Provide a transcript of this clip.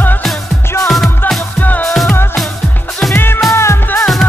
Özüm, canımda yox gözüm, özümü məndən.